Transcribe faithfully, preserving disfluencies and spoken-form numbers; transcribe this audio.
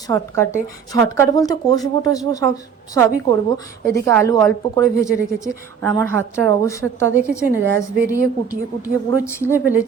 শর্টকাটে, শর্টকাট বলতে কষবো টষবো সব সবই করবো। এদিকে আলু অল্প করে ভেজে রেখেছি। আর আমার হাতটার অবস্থা দেখেছেন, র্যাশ বেরিয়ে কুটিয়ে কুটিয়ে পুরো ছিলে ফেলেছি।